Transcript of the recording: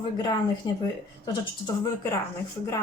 Wygranych, nie, to znaczy to wygranych.